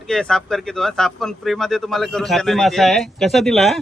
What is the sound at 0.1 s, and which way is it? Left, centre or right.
A man's voice, centre.